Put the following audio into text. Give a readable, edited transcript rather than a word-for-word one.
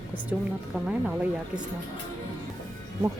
Костюмна тканина, але якісна.